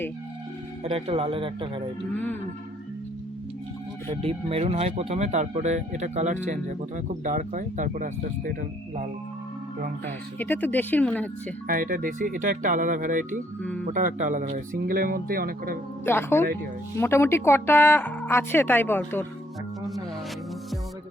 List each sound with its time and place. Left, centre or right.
0.9 s speech: right
2.1 s a woman's voice: centre
4.1 s speech: right
10.3 s a woman's voice: centre
11.7 s speech: right
13.6 s speech: centre
13.8 s speech: right
16.0 s a woman's voice: centre